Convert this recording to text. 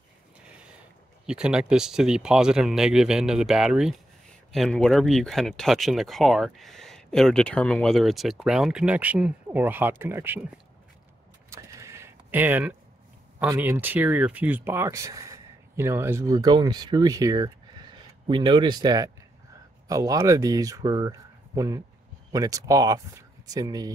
You connect this to the positive and negative end of the battery, and whatever you kind of touch in the car, it'll determine whether it's a ground connection or a hot connection. And on the interior fuse box, you know, as we're going through here, we notice that a lot of these were, when it's off, it's in the